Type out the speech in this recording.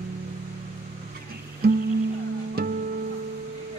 (no speech)